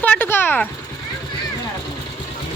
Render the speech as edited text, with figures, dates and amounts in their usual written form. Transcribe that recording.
போட்டுக்கோ.